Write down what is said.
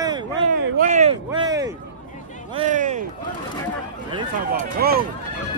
Wait, wait, wait, wait. They talking about go.